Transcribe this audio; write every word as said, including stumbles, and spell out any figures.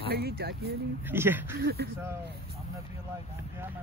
Are you documenting? Yeah. So I'm gonna be like, I'm here.